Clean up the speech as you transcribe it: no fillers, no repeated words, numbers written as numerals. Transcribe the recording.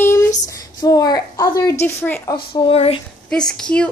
Names for other different, or for this cute.